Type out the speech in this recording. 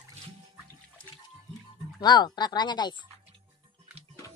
Wow, kura-kuranya guys.